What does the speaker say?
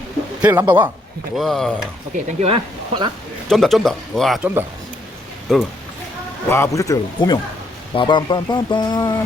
KL number one. 와. Okay, thank you ah. Hot lah. 쩐다 쩐다. 와, 쩐다. 여러분. 와, 보셨죠, 여러분? 고명. 빠밤빰빰빰.